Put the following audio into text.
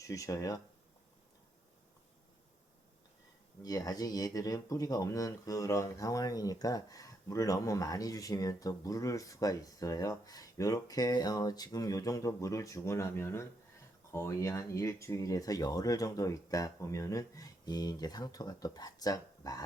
주셔요. 이제 아직 얘들은 뿌리가 없는 그런 상황이니까 물을 너무 많이 주시면 또 무를 수가 있어요. 요렇게 지금 요 정도 물을 주고 나면은 거의 한 일주일에서 열흘 정도 있다 보면은 이 이제 상토가 또 바짝